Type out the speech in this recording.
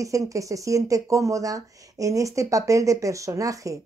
Dicen que se siente cómoda en este papel de personaje.